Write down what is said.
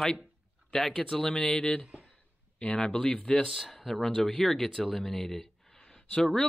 Pipe that gets eliminated, and I believe this that runs over here gets eliminated. So it really